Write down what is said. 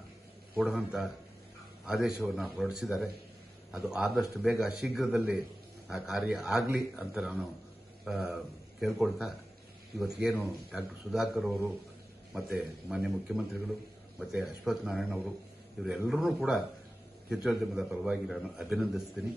ಕೊಡುವಂಥ ಆದೇಶವನ್ನು ಹೊರಡಿಸಿದ್ದಾರೆ. ಅದು ಆದಷ್ಟು ಬೇಗ ಶೀಘ್ರದಲ್ಲಿ ಆ ಕಾರ್ಯ ಆಗಲಿ ಅಂತ ನಾನು ಕೇಳ್ಕೊಳ್ತಾ, ಇವತ್ತೇನು ಡಾಕ್ಟರ್ ಸುಧಾಕರ್ ಅವರು ಮತ್ತು ಮಾನ್ಯ ಮುಖ್ಯಮಂತ್ರಿಗಳು ಮತ್ತು ಅಶ್ವಥ್ ನಾರಾಯಣ ಅವರು, ಇವರೆಲ್ಲರೂ ಕೂಡ ಚಿತ್ರೋದ್ಯಮದ ಪರವಾಗಿ ನಾನು ಅಭಿನಂದಿಸ್ತೀನಿ.